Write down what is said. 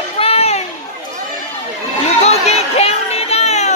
Right. You gonna get counted out.